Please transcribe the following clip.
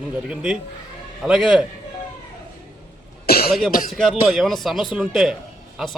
జరిగింది. అలాగే మత్స్యకారులు ఏమైనా సమస్యలు ఉంటే ఆ